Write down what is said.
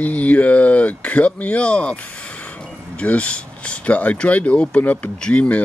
He cut me off. I tried to open up a Gmail.